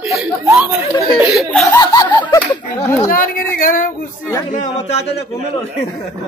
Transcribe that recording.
जान के नहीं घर में घुसी। ना हम चाचा जा घूमे लो।